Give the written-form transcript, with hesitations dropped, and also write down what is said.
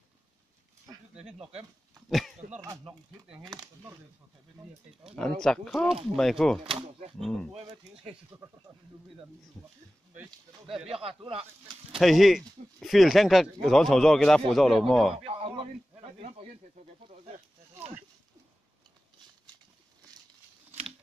An chak khawp mai khu. Hei hi field thleng kha zawn chho zawk ila fuh zawk lo maw?